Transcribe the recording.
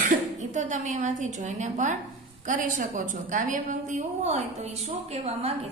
એ તો તમે એમાંથી જોઈને પણ કરી શકો છો. કાવ્ય પંક્તિઓ હોય તો એ શું કહેવા માંગે.